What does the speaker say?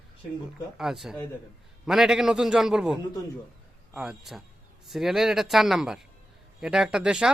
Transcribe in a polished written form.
সিং ভুটকা। আচ্ছা। এই দেখেন। মানে এটাকে নতুন জন বলবো? নতুন জোয়ান। আচ্ছা, সিরিয়ালের এটা 4 নাম্বার, এটা একটা দেশাল।